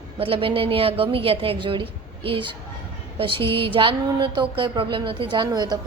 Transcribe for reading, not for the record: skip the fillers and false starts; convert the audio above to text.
મતલબ એને ત્યાં ગમી ગયા હતા એક જોડી એ જ. પછી જાનવુને તો કંઈ પ્રોબ્લેમ નથી, જાનુ એ તો.